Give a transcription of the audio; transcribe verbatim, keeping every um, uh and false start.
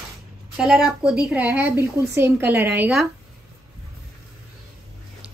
Colour आपको दिख रहा है, बिल्कुल सेम कलर आएगा।